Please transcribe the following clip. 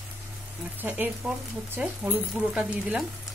আচ্ছা, এরপর হচ্ছে হলুদ গুঁড়োটা দিয়ে দিলাম।